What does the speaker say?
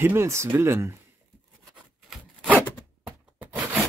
Himmels willen!